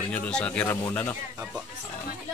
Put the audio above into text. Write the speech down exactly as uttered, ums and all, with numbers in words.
Nyo doon sa kay Ramona, no? Apo.